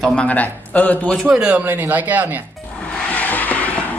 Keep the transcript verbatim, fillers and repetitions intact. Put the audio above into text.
ส้มมั่งก็ได้ เออ ตัวช่วยเดิมเลยนี่ร้อยแก้วเนี่ย